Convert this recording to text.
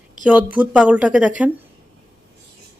কি অদ্ভুত পাগলটাকে দেখেন।